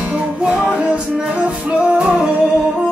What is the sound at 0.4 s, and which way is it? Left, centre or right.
Music, centre.